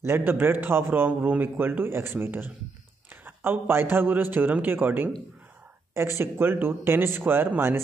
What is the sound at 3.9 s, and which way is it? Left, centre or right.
Speech, right.